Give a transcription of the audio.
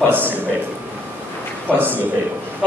换四个肺，换四个肺。